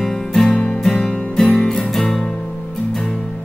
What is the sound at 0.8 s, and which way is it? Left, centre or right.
Music, centre.